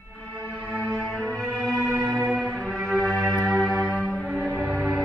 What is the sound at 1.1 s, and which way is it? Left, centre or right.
Music, centre.